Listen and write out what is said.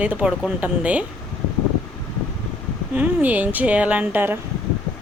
ఇది పడుకుంటుంది. ఏం చేయాలంటారు?